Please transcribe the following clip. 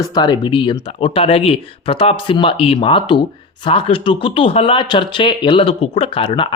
ಬಿಡಿ ಅಂತ. ಒಟ್ಟಾರೆಯಾಗಿ ಪ್ರತಾಪ್ ಸಿಂಹ ಈ ಮಾತು ಸಾಕಷ್ಟು ಕುತೂಹಲ, ಚರ್ಚೆ ಎಲ್ಲದಕ್ಕೂ ಕೂಡ ಕಾರಣ.